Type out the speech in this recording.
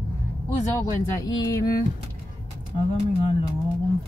Uzokwenza Akami ngani la ngoba.